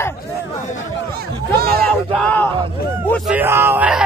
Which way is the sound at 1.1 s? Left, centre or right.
Right.